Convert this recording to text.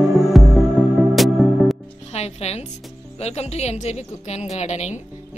Hi friends, welcome to MJB cook and gardening.